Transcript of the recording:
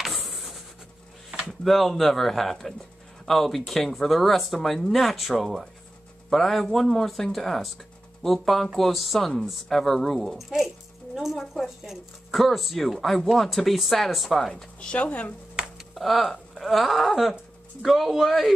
That'll never happen. I'll be king for the rest of my natural life. But I have one more thing to ask. Will Banquo's sons ever rule? Hey, no more questions. Curse you! I want to be satisfied. Show him. Go away!